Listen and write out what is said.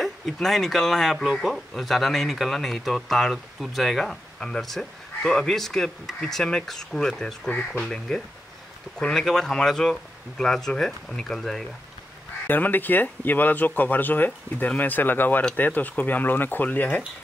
इतना ही निकलना है आप लोगों को, ज़्यादा नहीं निकलना, नहीं तो तार टूट जाएगा अंदर से। तो अभी इसके पीछे में एक स्क्रू रहता है, इसको भी खोल लेंगे। तो खोलने के बाद हमारा जो ग्लास जो है वो निकल जाएगा। इधर में देखिए ये वाला जो कवर जो है इधर में ऐसे लगा हुआ रहता है, तो उसको भी हम लोगों ने खोल लिया है।